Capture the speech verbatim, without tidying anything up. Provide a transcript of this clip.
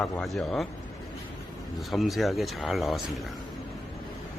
하죠. 섬세하게 잘 나왔습니다.